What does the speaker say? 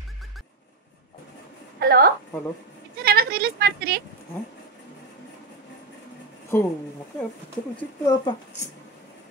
Hello. Hello. Picture ಯಾವಾಗ release ಮಾಡ್ತೀರಿ? ಹೋ ಮಕ್ಕ, ಪಿಕ್ಚರ್ ಸಿಗ್ತದಪ್ಪ.